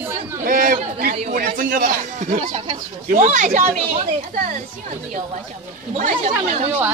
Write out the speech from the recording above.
哎，给我的整个的。我玩小米，希望只有玩小米，我玩小米。